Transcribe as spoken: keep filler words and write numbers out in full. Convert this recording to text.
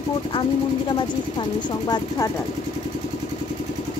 Report, আমি মন্দিরা মাঝি, স্থানীয় সংবাদ, ঘাটাল।